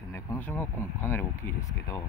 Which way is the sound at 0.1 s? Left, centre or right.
Centre.